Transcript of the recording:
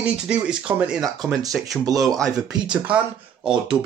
You need to do is comment in that comment section below either Peter Pan or